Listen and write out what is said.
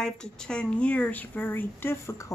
to 10 years very difficult.